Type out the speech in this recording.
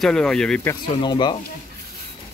Tout à l'heure, il n'y avait personne en bas.